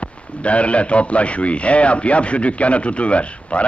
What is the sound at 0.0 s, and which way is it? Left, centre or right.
Speech, left.